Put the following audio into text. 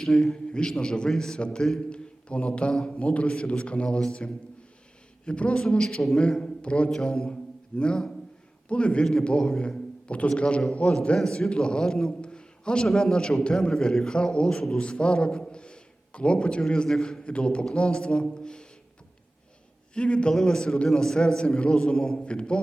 Вічно живий, святий, повнота мудрості, досконалості. І просимо, щоб ми протягом дня були вірні Богові. Бо хтось каже: ось день, світло, гарно, а живе, наче в темряві гріха, осуду, сварок, клопотів різних, ідолопоклонства. І віддалилася людина серцем і розумом від Бога.